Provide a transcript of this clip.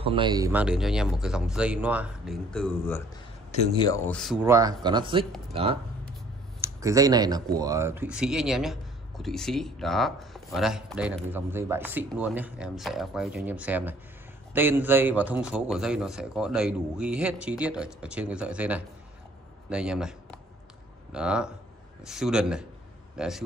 Hôm nay mang đến cho anh em một cái dòng dây loa đến từ thương hiệu Sura Classic. Đó. Cái dây này là của Thụy Sĩ anh em nhé, của Thụy Sĩ. Đó. Và đây là cái dòng dây bãi xịn luôn nhé. Em sẽ quay cho anh em xem này. Tên dây và thông số của dây nó sẽ có đầy đủ ghi hết chi tiết ở trên cái sợi dây này. Đây anh em này. Đó, Sweden này. Đấy,.